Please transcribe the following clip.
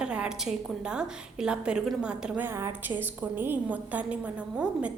Add చేయకుండా ఇలా పెరుగును మాత్రమే యాడ్ చేసుకొని ఈ మొత్తాన్ని మనము.